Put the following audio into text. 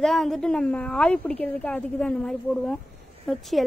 இதான் வந்துட்டு நம்ம ஆவி பிடிக்கிறதுக்கு அதுக்கு தான் இந்த மாதிரி போடுவோம் நொச்சி.